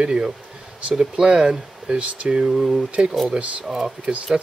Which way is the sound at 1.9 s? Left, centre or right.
Right.